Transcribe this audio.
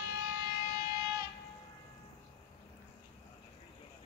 (no speech)